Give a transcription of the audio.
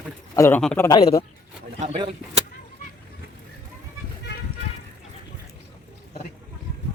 ಅದು.